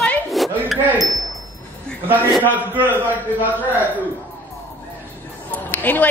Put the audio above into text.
No, you can't. Cause I can't talk to girls like if I try to. Anyway.